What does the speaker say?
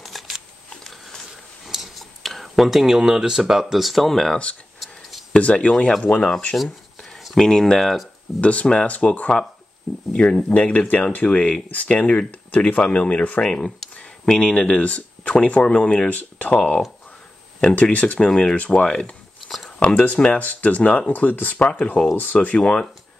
One thing you'll notice about this film mask is that you only have one option, meaning that this mask will crop your negative down to a standard 35mm frame, meaning it is 24 millimeters tall and 36 millimeters wide. This mask does not include the sprocket holes, so if you want